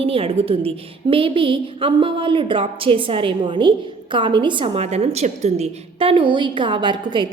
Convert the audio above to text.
అడుగుతుంది. మేబీ అమ్మ వాళ్ళు డ్రాప్ చేశారేమో అని కామిని సమాధానం చెప్తుంది. తను ఇక వర్క్కి.